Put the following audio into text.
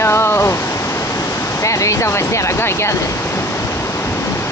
No! Battery's almost dead. I gotta get it.